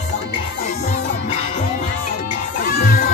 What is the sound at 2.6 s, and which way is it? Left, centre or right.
Music, left.